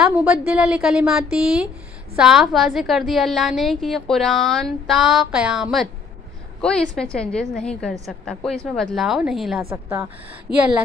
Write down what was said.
मुबद्दिला लिकलिमाती, साफ वाज़े कर दिया अल्लाह ने कि ये कुरान ता क़यामत कोई इसमें चेंजेस नहीं कर सकता, कोई इसमें बदलाव नहीं ला सकता। ये अल्लाह।